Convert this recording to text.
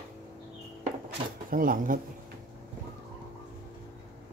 ข้างหลังครับ